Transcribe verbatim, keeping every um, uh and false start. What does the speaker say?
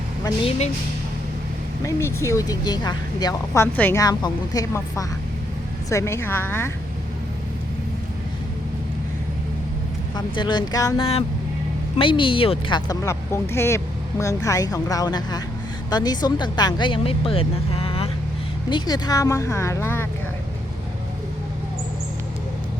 วันนี้ไม่ ไม่มีคิวจริงๆค่ะ เดี๋ยวเอาความสวยงามของกรุงเทพมาฝาก สวยไหมคะ ความเจริญก้าวหน้า ไม่มีหยุดค่ะสำหรับกรุงเทพเมืองไทยของเรานะคะ ตอนนี้ซุ้มต่างๆก็ยังไม่เปิดนะคะ นี่คือท่ามหาราชค่ะ